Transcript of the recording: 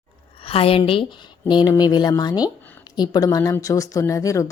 Hi అండి, నేను మీ విలమాని. ఇప్పుడు మనం చూస్తున్నది.